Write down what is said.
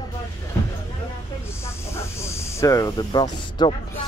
So the bus stop.